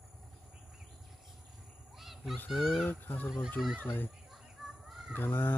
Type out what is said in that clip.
Bwswk hachal bo zoom khlai gana.